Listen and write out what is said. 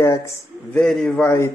Very white.